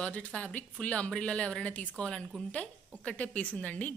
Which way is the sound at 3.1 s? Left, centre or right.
Left.